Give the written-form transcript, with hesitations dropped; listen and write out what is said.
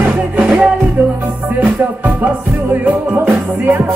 Я видела всех постылую.